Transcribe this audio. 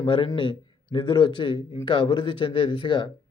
మరిన్ని నిధులు వచ్చి ఇంకా అభివృద్ధి చెందే దిశగా.